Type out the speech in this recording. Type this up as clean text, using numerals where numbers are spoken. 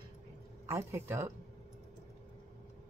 I picked up.